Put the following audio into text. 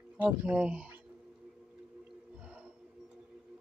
Okay.